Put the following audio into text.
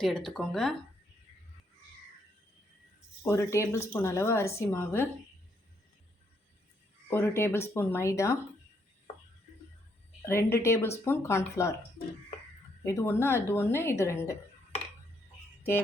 எடுத்துக்கோங்க. 1 table spoon அளவு அரிசி மாவு, 1 டேபிள் ஸ்பூன் மைதா, 2 table spoon cornflour. இது ஒன்று, அது ஒன்று, இது ரெண்டு.